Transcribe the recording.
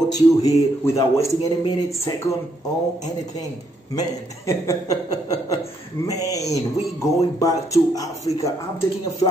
You here without wasting any minute, second, or anything. Man, man, we going back to Africa. I'm taking a flight.